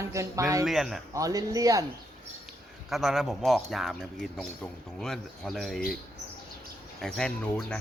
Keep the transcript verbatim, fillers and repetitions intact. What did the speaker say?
เกินไป เลี่ยนๆอ่ะ อ๋อเลี่ยน ก็ตอนนั้นผมออกยามเนี่ยไปกินตรงตรงตรงนู้นพอเลยไอ้เส้นนู้นนะ